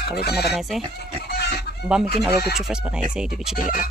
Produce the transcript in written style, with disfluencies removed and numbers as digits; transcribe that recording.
Gahori dana banai ase. Pumpkin aro kuchu first banai ase, etu piche te alak.